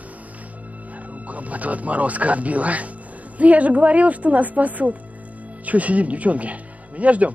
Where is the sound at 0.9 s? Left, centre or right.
Right.